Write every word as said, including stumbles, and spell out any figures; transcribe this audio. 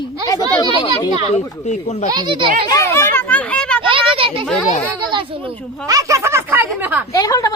তুই- তুই কোন বাক নিবি? এই। এই হলটা।